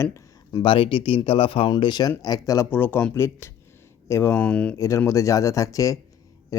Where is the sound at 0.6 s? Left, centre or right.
Left.